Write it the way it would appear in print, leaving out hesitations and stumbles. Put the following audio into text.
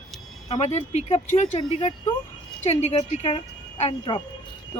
আমাদের pick up ছিল Chandigarh to Chandigarh, pick up and drop. তো।